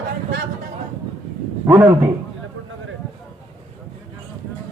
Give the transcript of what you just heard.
विनंती.